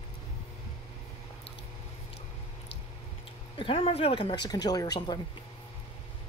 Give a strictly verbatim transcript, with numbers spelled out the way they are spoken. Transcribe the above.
It kind of reminds me of like a Mexican chili or something.